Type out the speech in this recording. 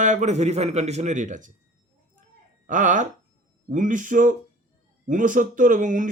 টাকা করে very fine কন্ডিশনের রেট আছে। আর 1969 এবং